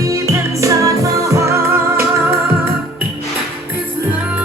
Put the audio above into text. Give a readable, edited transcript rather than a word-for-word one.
Inside my heart. It's love.